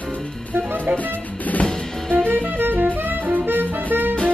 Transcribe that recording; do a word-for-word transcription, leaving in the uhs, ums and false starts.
(no speech)